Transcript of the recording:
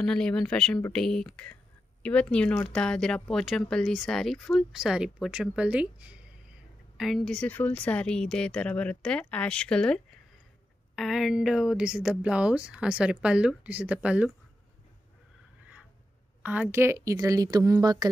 A1 Fashion Boutique. ಇವತ್ತು ನೀವು ನೋಡ್ತಾ ಇದ್ದೀರಾ Pochampally saree, full saree Pochampally, and this is full saree. ಇದೇ ಥರ ಬರುತ್ತೆ, ash colour. And this is the blouse, sorry, pallu. This is the pallu. ಹಾಗೆ ಇದರಲ್ಲಿ ತುಂಬ.